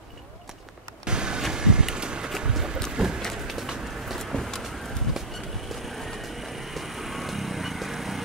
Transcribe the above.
(no speech)